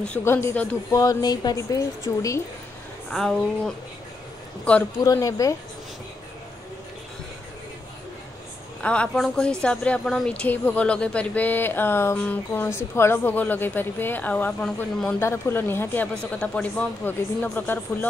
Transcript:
ସୁଗନ୍ଧିତ ଧୂପ ନେଇପାରିବେ, ଚୁଡ଼ି ଆଉ କର୍ପୂର ନେବେ। ଆଉ ଆପଣଙ୍କ ହିସାବରେ ଆପଣ ମିଠେଇ ଭୋଗ ଲଗାଇ ପାରିବେ, କୌଣସି ଫଳ ଭୋଗ ଲଗାଇ ପାରିବେ। ଆଉ ଆପଣଙ୍କୁ ମନ୍ଦାର ଫୁଲ ନିହାତି ଆବଶ୍ୟକତା ପଡ଼ିବ, ବିଭିନ୍ନ ପ୍ରକାର ଫୁଲ।